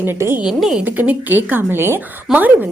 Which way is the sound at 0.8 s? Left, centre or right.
Right.